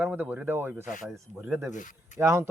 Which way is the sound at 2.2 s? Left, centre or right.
Right.